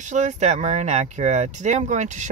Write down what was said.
Louis Dettmer in Acura. Today I'm going to show